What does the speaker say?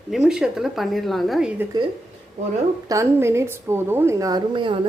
நிமிஷத்தில் பண்ணிடலாங்க. இதுக்கு ஒரு 10 மினிட்ஸ் போதும். நீங்கள் அருமையான